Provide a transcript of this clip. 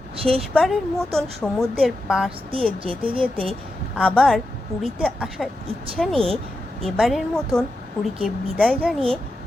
শেষবারের মতন সমুদ্রের পাশ দিয়ে যেতে যেতে আবার পুরীতে আসার ইচ্ছা নিয়ে এবারের মতন পুরীকে বিদায় জানিয়ে।